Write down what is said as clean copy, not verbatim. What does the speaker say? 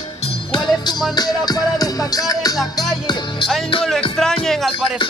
¿Cuál es su manera para destacar en la calle? A él no lo extrañen, al parecer.